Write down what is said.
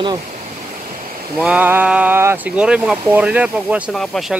Ano, mga siguro yung mga foreigner pag once na nakapasyal.